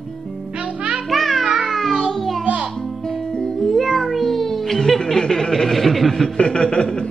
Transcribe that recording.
I have.